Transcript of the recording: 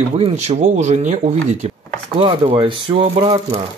Вы ничего уже не увидите. Складывая все обратно.